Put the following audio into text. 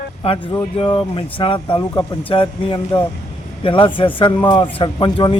આજ રોજ મહેસાણા તાલુકા પંચાયતની અંદર પહેલા સેશનમાં સરપંચોની